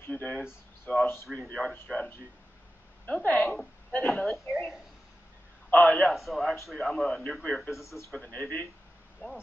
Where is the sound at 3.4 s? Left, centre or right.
Centre.